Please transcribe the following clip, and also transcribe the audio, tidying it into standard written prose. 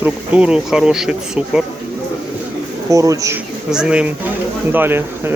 Структуру, хороший цукор поруч з ним. Далі.